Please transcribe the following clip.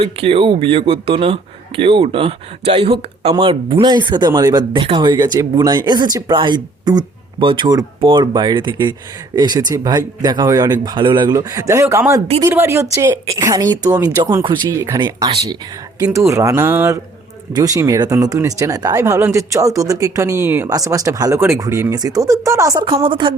কেউ বিয়ে করতো না, কেউ না। যাই হোক, আমার বুনাইয়ের সাথে আমার এবার দেখা হয়ে গেছে। বুনাই এসেছে প্রায় 2 বছর পর বাইরে থেকে এসেছে। ভাই, দেখা হয়ে অনেক ভালো লাগলো। যাই হোক, আমার দিদির বাড়ি হচ্ছে এখানেই, তো আমি যখন খুশি এখানে আসি। কিন্তু রানার জসিম এরা তো নতুন এসছে না, তাই ভাবলাম যে চল তোদেরকে একটুখানি আশেপাশটা ভালো করে ঘুরিয়ে নিয়ে আসি। তোদের তো আর আসার ক্ষমতা থাকবে।